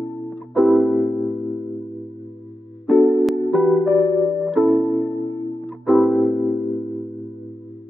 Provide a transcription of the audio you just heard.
(no speech)